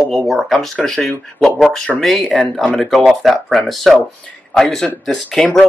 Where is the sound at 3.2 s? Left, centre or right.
Centre.